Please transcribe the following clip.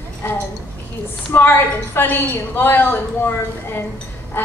And he's smart and funny and loyal and warm, and